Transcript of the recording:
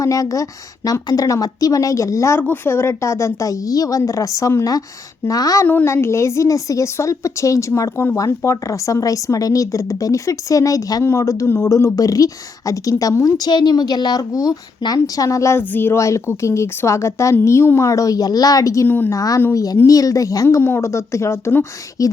ಮನ್ಯಾಗ ಅಂದ್ರೆ ನಮ್ಮ ಅತ್ತಿ ಮನ್ಯಾಗ ಎಲ್ಲರಿಗೂ ಫೇವ್ರೆಟ್ ಆದಂಥ ಈ ಒಂದು ರಸಮ್ನ ನಾನು ನನ್ನ ಲೇಸಿನೆಸ್ಸಿಗೆ ಸ್ವಲ್ಪ ಚೇಂಜ್ ಮಾಡ್ಕೊಂಡು one pot rasam rice ಮಾಡೇನಿ. ಇದ್ರದ್ದು ಬೆನಿಫಿಟ್ಸ್ ಏನ, ಇದು ಹೆಂಗೆ ಮಾಡೋದು ನೋಡೋನು ಬರ್ರಿ. ಅದಕ್ಕಿಂತ ಮುಂಚೆ ನಿಮಗೆಲ್ಲರಿಗೂ ನನ್ನ ಚಾನಲ ಝೀರೋ ಆಯಿಲ್ ಕುಕ್ಕಿಂಗಿಗೆ ಸ್ವಾಗತ. ನೀವು ಮಾಡೋ ಎಲ್ಲ ಅಡ್ಗೆನೂ ನಾನು ಎಣ್ಣೆ ಇಲ್ದೆ ಹೆಂಗೆ ಮಾಡೋದಂತ ಹೇಳ್ತನು. ಇದು.